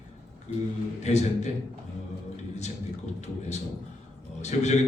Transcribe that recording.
그 대선 때 우리 인생대코토에서 세부적인.